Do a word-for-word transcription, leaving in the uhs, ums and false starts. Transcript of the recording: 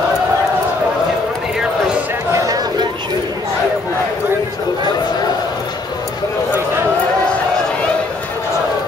Back and ready here for second half action. U C M will give it away to the Blazers.